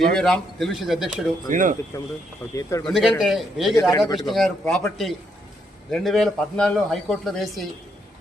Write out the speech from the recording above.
రామ్ తెలుగు అధ్యక్షుడు. ఎందుకంటే వేగి రాధాకృష్ణ గారు ప్రాపర్టీ 2014లో హైకోర్టులో వేసి